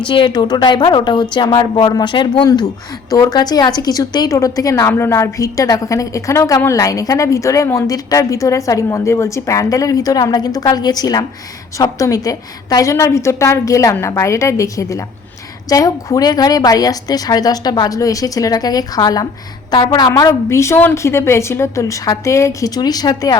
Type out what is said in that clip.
যে টোটো ড্রাইভার, ওটা হচ্ছে আমার বরমশাইয়ের বন্ধু, তো ওর কাছেই আছে, কিছুতেই টোটোর থেকে নামলো না। আর ভিড়টা দেখো, এখানেও কেমন লাইন। এখানে ভিতরে মন্দিরটার ভিতরে, সরি মন্দির বলছি, প্যান্ডেলের ভিতরে আমরা কিন্তু কাল গেছিলাম সপ্তমীতে, তাই জন্য আর ভিতরটা আর গেলাম না, বাইরেটাই দেখিয়ে দিলাম। যাই হোক, ঘুরে ঘাড়ে বাড়ি আসতে 10:30 বাজলো। এসে ছেলেটাকে আগে খাওয়ালাম, তারপর আমারও ভীষণ খিদে পেয়েছিল, তো সাথে খিচুড়ির সাথে।